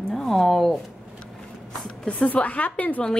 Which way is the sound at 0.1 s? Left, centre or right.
Centre.